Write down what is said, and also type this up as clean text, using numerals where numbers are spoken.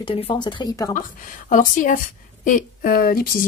Uniforme, c'est très hyper important. Alors si f est ellipse.